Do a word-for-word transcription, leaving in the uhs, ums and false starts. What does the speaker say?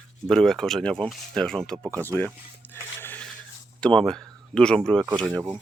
Bryłę korzeniową, ja już Wam to pokazuję. Tu mamy dużą bryłę korzeniową.